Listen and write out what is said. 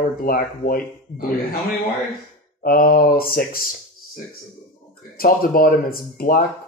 Black, white, blue. Okay, how many wires? 6. 6 of them, okay. Top to bottom, it's black,